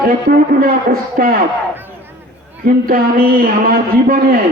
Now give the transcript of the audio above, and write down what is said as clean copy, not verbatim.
এতগুলো উস্তাদ, কিন্তু আমি আমার জীবনে।